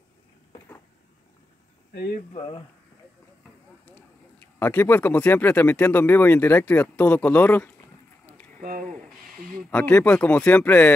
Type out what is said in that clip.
Aquí pues como siempre transmitiendo en vivo y en directo y a todo color. Aquí pues como siempre.